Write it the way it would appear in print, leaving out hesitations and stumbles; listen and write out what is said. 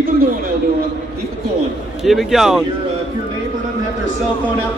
Keep them going, Eldora. Keep it going. Keep it going. So if your neighbor doesn't have their cell phone out,